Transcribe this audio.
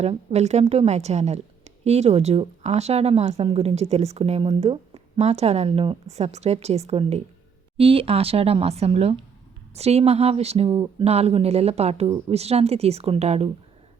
Welcome to my channel. ఈరోజు ఆషాఢ మాసం గురించి తెలుసుకునే ముందు మా ఛానల్ను సబ్స్క్రైబ్ చేసుకోండి. ఈ ఆషాఢ మాసంలో శ్రీ మహావిష్ణువు 4 నెలల పాటు విశ్రాంతి తీసుకుంటాడు.